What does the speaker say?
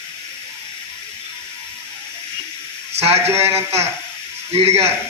సాధ్యమైనంత స్పీడ్గా.